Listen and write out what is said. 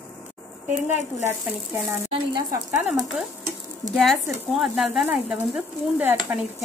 பெருங்காயத்தூள் ஆட் பண்ணிக்கிட்டேன் நான். பிரியாணிலாம் சாப்பிட்டா நமக்கு கேஸ் இருக்கும், அதனால தான் நான் இதில் வந்து பூண்டு ஆட் பண்ணியிருக்கேன்.